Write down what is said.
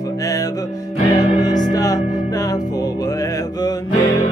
Forever, never stop, not for whatever.